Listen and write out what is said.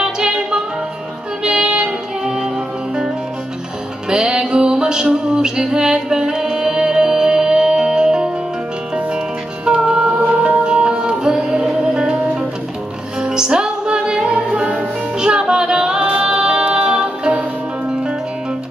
Ճերմակ ներկեր, մէկու մը շուշին հետ բերել։ Ով է սահմանել ժամանակը։